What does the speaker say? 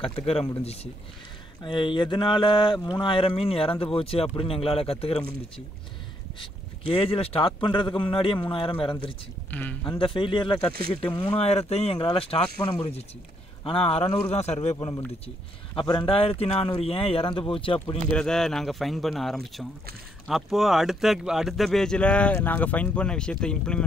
கற்றுக்கிற முடிஞ்சிச்சு. எதனால் 3000 மீன் இறந்து போச்சு அப்படின்னு எங்களால் கற்றுக்கிற முடிஞ்சிச்சு. கேஜில் ஸ்டாக் பண்ணுறதுக்கு முன்னாடியே 3000 இறந்துருச்சு. அந்த ஃபெயிலியரில் கற்றுக்கிட்டு 3000த்தையும் எங்களால் ஸ்டாக் பண்ண முடிஞ்சிச்சு. ஆனால் 600 தான் சர்வே பண்ண முடிஞ்சிச்சு. அப்போ 2400 ஏன் இறந்து போச்சு அப்படிங்கிறத நாங்கள் ஃபைன் பண்ண ஆரம்பித்தோம். அப்போது அடுத்த பேஜில் நாங்கள் ஃபைன் பண்ண விஷயத்தை இம்ப்ளிமெண்ட்.